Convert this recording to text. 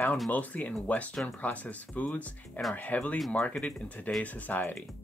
Found mostly in Western processed foods and are heavily marketed in today's society.